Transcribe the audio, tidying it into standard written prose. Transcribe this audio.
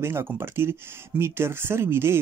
Ven a compartir mi tercer video.